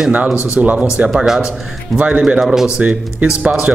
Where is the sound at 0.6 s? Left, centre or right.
Right.